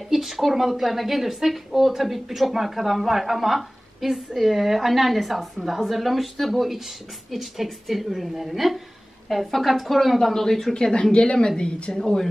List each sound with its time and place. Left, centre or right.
0.1 s speech: centre
10.7 s speech: left
12.0 s speech: centre